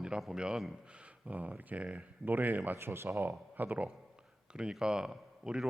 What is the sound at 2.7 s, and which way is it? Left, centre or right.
Speech, right.